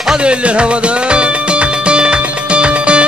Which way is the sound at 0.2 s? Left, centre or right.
Right.